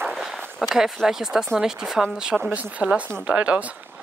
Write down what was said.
Okay, vielleicht ist das noch nicht die Farm. Das schaut ein bisschen verlassen und alt aus.